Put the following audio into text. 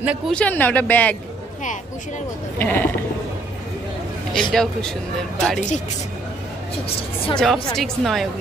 না কুশন না, ওটা ব্যাগ। হ্যাঁ, কুশনের মতো। হ্যাঁ, এটাও খুব সুন্দর। বাড়ি চপস্টিক্স নয় ওগুলো।